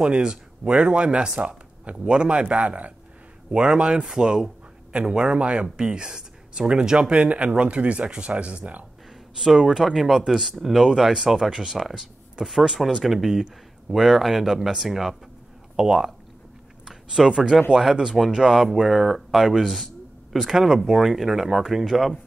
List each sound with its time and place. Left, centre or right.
0.0 s speech: centre
7.2 s speech: right
9.6 s speech: centre